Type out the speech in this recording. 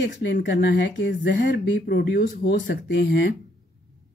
Explain करना है कि जहर भी प्रोड्यूस हो सकते हैं।